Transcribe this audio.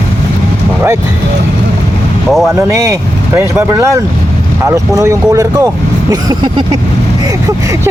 Alright. Oh, ano ni? Prince Barberland. Halos puno yung cooler ko.